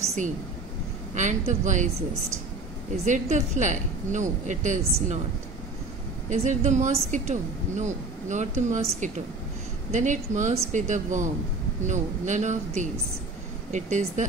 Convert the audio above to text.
Seen and the wisest? Is it the fly? No, it is not. Is it the mosquito? No, not the mosquito. Then it must be the worm. No, none of these. It is the